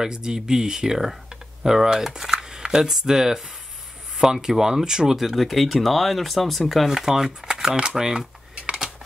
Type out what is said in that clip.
RXDB here. Alright, that's the funky one. I'm not sure what it, like 89 or something kind of time frame.